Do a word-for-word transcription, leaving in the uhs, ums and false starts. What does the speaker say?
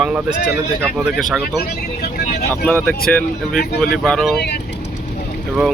Bangladesh channel থেকে আপনাদেরকে স্বাগতম। আপনারা দেখছেন এমভি পূবালী বারো এবং।